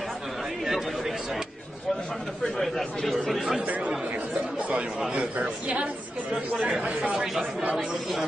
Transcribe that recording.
Saw you on the list. Yes, good.